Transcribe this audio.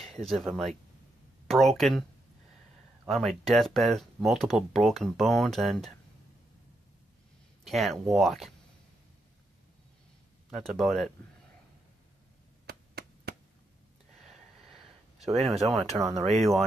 As if I'm like broken, on my deathbed, multiple broken bones, and can't walk. That's about it. So anyways, I want to turn on the radio on.